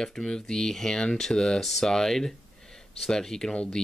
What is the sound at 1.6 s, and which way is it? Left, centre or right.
Speech, centre.